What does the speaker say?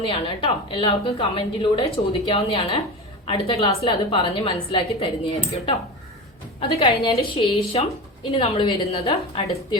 കേട്ടോ. എല്ലാവർക്കും കമന്റിലൂടെ ചോദിക്കാവുന്നതാണ്. അടുത്ത ക്ലാസ്സിൽ അത് പറഞ്ഞ് മനസ്സിലാക്കി തരുന്നതായിരിക്കും കേട്ടോ. അത് കഴിഞ്ഞതിന് ശേഷം ഇനി നമ്മൾ വരുന്നത് അടുത്ത